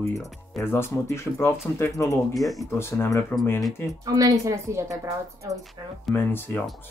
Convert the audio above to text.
Jest da smo otišli pravcem tehnologije i to se ne more promijeniti. Ali meni se ne sviđa taj pravac, evo iskreno. Meni se jako.